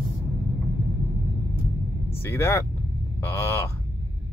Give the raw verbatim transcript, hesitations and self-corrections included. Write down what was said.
See that? Ah.